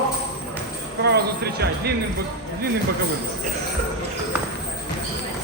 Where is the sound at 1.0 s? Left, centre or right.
Right.